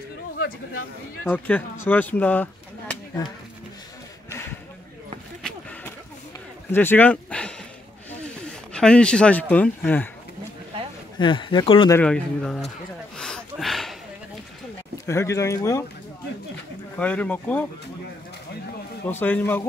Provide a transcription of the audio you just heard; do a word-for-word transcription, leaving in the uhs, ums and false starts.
오케이, 수고하셨습니다. 예. 현재 시간 한 시 사십 분. 예. 예, 옛걸로 내려가겠습니다. 헬기장이고요. 과일을 먹고 로사이님하고.